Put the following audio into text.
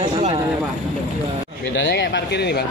Bedanya kayak parkir ini, Bang.